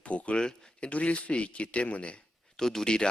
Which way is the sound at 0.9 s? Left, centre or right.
Left.